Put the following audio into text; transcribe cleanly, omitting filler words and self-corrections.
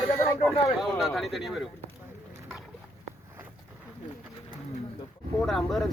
தனித்தனியாக வரும். போடுறான். வேற.